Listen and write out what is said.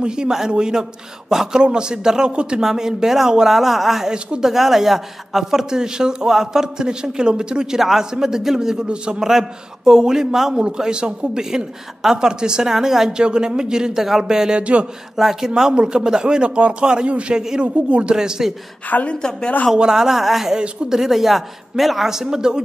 Muhiima aan weyno. Waxaa kaloo nasiib darro ku tilmaamay in beelaha walaalaha ah ee isku dagaalaya oo 45 kilomitr u jira caasimada Galmudug Dhuusamareeb oo weli maamulku aysan ku bixin. 4-tii sane aniga aan joognay ma jirin dagaal beeleedyo, laakiin maamulka madaxweyne Qoorqoor ayuu sheegay inuu ku guuldareystay xalinta beelaha walaalaha ah ee isku dariraya meel caasimada u.